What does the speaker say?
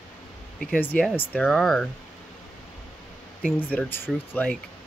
Because yes, there are things that are truth-like.